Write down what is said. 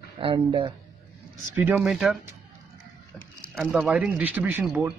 and speedometer and the wiring distribution board.